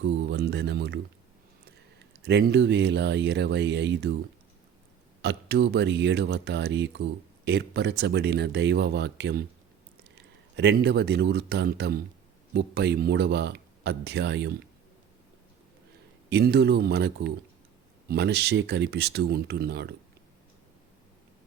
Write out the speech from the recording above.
వందనములు. 2025 అక్టోబర్ 7వ తారీఖు ఏర్పరచబడిన దైవవాక్యం రెండవ దినవృత్తాంతం 33వ అధ్యాయం. ఇందులో మనకు మనష్షే కనిపిస్తూ ఉంటున్నాడు.